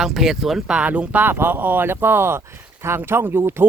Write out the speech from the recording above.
างเพจสวนป่าลุงป้าพออแล้วก็ทางช่อง YouTube